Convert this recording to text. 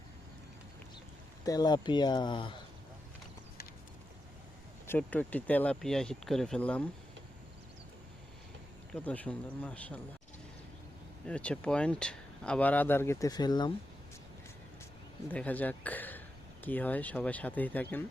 Tilapia, ছোট্ট একটি tilapia hit করে ফেললাম, কত সুন্দর মাশাআল্লাহ। এ হচ্ছে পয়েন্ট। আবার আদার গেতে ফেললাম, দেখা যাক কি হয়, সবাই সাথেই থাকেন।